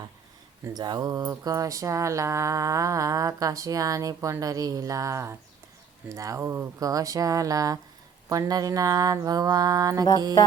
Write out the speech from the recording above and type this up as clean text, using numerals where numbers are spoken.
जाऊ कशाला, काशी आणि पंढरीला जाऊ कशाला. पंढरीनाथ भगवान की.